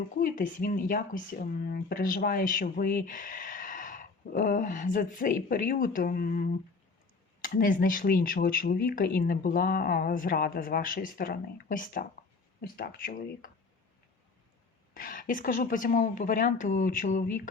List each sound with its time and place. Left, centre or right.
0.2 s speech: left
14.9 s speech: left